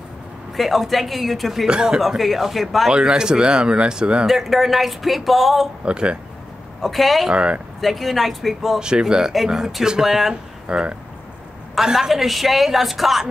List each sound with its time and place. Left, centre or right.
0.6 s speech: centre
1.7 s speech: right
2.0 s speech: centre
2.9 s speech: centre
4.3 s speech: centre
5.9 s speech: right
6.8 s speech: centre
7.2 s speech: right
7.8 s speech: centre
8.7 s speech: centre
9.3 s speech: centre
10.7 s a woman's voice: right
12.1 s speech: centre